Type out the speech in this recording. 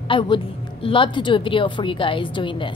I would love to do a video for you guys doing this.